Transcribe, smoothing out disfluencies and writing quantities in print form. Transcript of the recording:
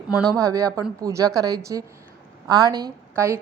मनोभावे आपण पूजा करायची आणि काही.